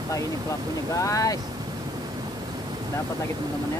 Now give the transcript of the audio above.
Ini pelakunya guys. Dapat lagi teman-teman ya.